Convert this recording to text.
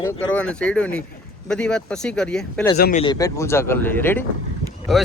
શું કરવાનું ચડ્યું નહીં, બધી વાત પછી કરીએ, પેલા જમી લઈએ, પેટ પૂજા કરી લઈએ. રેડી? હવે.